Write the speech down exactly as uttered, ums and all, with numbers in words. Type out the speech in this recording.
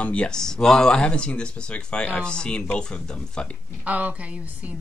Um, yes. Well, I, I haven't seen this specific fight. I've Oh, okay. seen both of them fight. Oh, okay. You've seen.